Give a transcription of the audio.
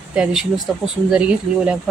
त्या दिवशी नुसतं पुसून जरी घेतली ओल्या.